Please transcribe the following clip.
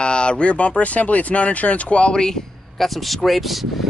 Rear bumper assembly, it's non-insurance quality. Got some scrapes.